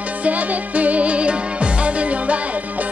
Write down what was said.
Set me free, and in your eyes.